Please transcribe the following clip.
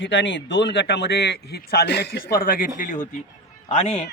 ठिकाणी दोन गटामध्ये ही चालण्याची स्पर्धा घेतलेली होती आणि.